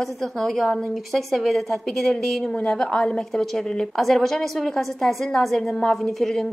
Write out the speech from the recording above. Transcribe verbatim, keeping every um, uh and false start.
Texnologiyalarının yüksək səviyyədə tətbiq edildiyi nümunəvi ali məktəbə çevrilib. Azərbaycan Respublikası Təhsil Nazirinin müavini Firidun.